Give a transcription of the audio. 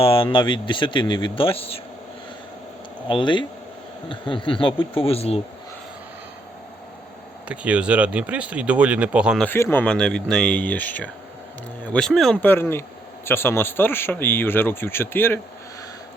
Навіть 10 не віддасть. Але, мабуть, повезло. Такий ось зарядний пристрій, доволі непогана фірма, в мене від неї є ще 8 амперний. Ця сама старша, її вже років 4.